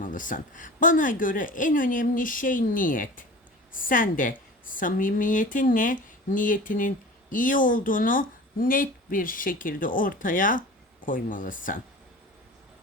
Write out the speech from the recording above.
Bana göre en önemli şey niyet. Sen de samimiyetinle niyetinin iyi olduğunu net bir şekilde ortaya koymalısın.